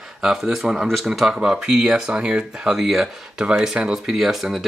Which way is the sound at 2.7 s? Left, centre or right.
Centre.